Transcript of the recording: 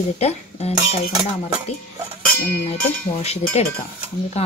ചെയ്തിട്ട് കൈ കൊണ്ട് അമർത്തി നന്നായിട്ട് വാഷ് ചെയ്തിട്ട് എടുക്കാം. നമുക്ക്.